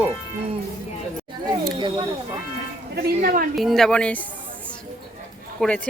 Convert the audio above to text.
বৃন্দাবনে করেছে।